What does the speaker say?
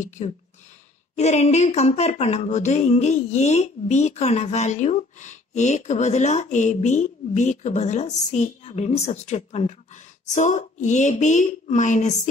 Cube. இதை ரெண்டையும் compare பண்ணும்போது இங்கே ஏ பிக்கான வேல்யூ ஏக்கு பதிலாக ஏபி, பிக்கு பதிலாக சி அப்படின்னு சப்ஸ்டியூட் பண்ணுறோம். So AB minus C.